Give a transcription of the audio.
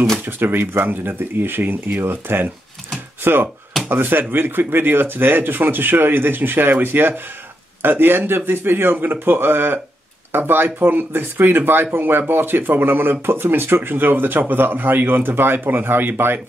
It's just a rebranding of the Eachine EO10. So, as I said, really quick video today. Just wanted to show you this and share with you. At the end of this video, I'm going to put a Vipon, the screen of Vipon where I bought it from, and I'm going to put some instructions over the top of that on how you go into Vipon and how you buy it.